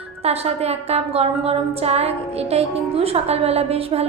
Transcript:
তার সাথে এক কাপ গরম গরম চা, এটাই কিন্তু সকালবেলা বেশ ভালো।